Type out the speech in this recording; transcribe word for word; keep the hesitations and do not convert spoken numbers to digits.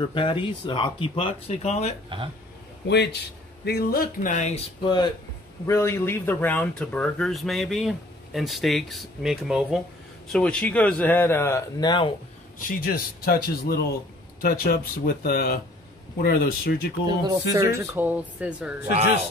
Patties, the hockey pucks they call it, Uh-huh. which they look nice, but really leave the round to burgers maybe, and steaks, make them oval. So what she goes ahead uh, now, she just touches little touch-ups with uh, what are those surgical The little scissors? surgical scissors. Wow. So just